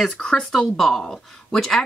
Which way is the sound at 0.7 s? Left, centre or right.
Centre.